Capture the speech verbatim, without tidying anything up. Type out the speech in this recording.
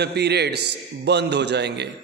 Periods बंद हो जाएंगे।